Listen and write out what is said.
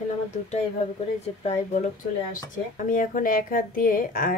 আমার দুধটা এভাবে করে যে প্রায় বলক চলে আসছে। আমি এখন এক হাত দিয়ে